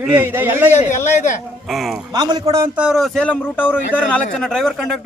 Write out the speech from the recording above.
ಇದೆ, ಎಲ್ಲ ಇದೆ. ಎಲ್ಲ ಇದೆ. ಮಾಮೂಲಿ ಕೊಡುವಂತವ್ರು ಸೇಲಂ ರೂಟ್ ಅವರು ಇದಾರೆ, ನಾಲ್ಕು ಜನ ಡ್ರೈವರ್, ಕಂಡಕ್ಟರ್.